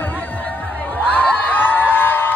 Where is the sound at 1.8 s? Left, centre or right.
Left.